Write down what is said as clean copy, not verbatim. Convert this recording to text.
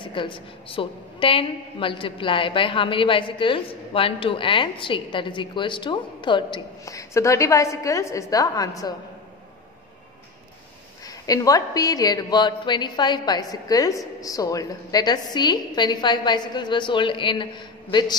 Bicycles. So 10 multiply by how many bicycles? 1, 2 and 3. That is equals to 30. So 30 bicycles is the answer. In what period were 25 bicycles sold? Let us see. 25 bicycles were sold in which